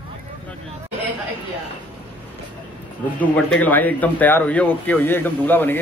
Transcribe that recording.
Ruddu birthday के लिए भाई एकदम तैयार हुई है, ओके हुई है, एकदम दूल्हा बनेंगे।